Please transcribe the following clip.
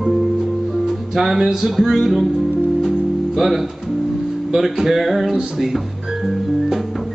Time is a brutal, but a careless thief.